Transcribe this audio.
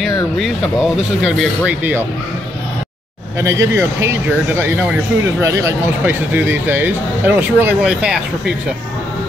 Near reasonable. This is going to be a great deal. And they give you a pager to let you know when your food is ready, like most places do these days. And it was really, really fast for pizza.